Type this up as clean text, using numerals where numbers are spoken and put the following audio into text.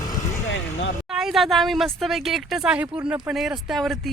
काय दादा, आम्ही मस्तपैकी एकटंच आहे पूर्णपणे रस्त्यावरती.